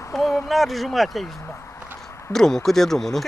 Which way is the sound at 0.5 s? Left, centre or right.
Centre.